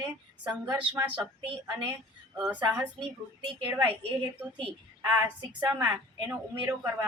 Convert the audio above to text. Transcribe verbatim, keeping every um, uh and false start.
સંઘર્ષમાં શક્તિ અને સાહસની વૃત્તિ કેળવાય એ હેતુથી આ શિક્ષણમાં એનો ઉમેરો કરવા.